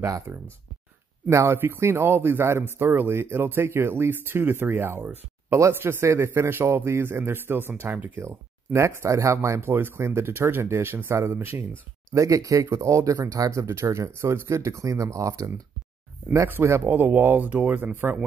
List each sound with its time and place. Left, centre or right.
0.3 s speech: right
1.6 s speech: right
8.7 s speech: right
9.6 s speech: right
12.1 s speech: right
12.7 s speech: right
13.7 s speech: right
16.4 s speech: right